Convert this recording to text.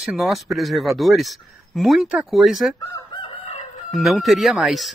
Nós preservadores, muita coisa não teria mais.